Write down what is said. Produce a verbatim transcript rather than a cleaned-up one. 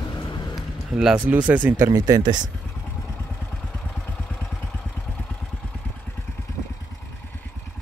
Las luces intermitentes.